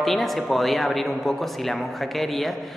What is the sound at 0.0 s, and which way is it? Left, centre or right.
Speech, centre.